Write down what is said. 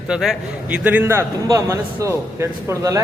ಇರ್ತದೆ. ಇದರಿಂದ ತುಂಬ ಮನಸ್ಸು ಕೆಡಿಸ್ಕೊಳ್ದಲೆ.